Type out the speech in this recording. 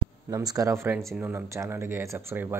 ನಮಸ್ಕಾರ ಫ್ರೆಂಡ್ಸ್, ಇನ್ನು ನಮ್ಮ ಚಾನಲ್ಗೆ ಸಬ್ಸ್ಕ್ರೈಬ್.